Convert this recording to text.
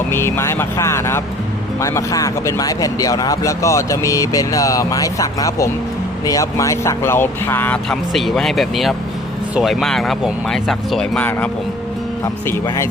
มีไม้มะค่านะครับ ไม้มะค่าก็เป็นไม้แผ่นเดียวนะครับ แล้วก็จะมีเป็นไม้สักนะครับผมนี่ครับไม้สักเราทาทำสีไว้ให้แบบนี้ครับ สวยมากนะครับผมไม้สักสวยมากนะครับผมทำสีไว้ให้